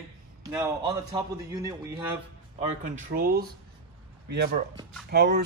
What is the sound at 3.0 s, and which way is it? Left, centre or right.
Speech, right.